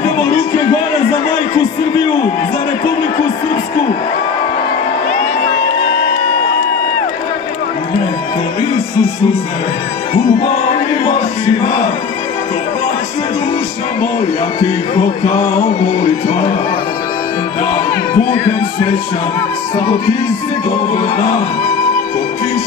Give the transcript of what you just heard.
Idemo ruke gore za majku Srbiju, za Republiku Srpsku. Ne, to nisu suze u mojim očima, to plače duša moja tiho kao molitva. Da budem srećan, samo ti si dovoljna, ko kiša.